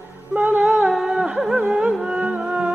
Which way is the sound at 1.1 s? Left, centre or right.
Centre.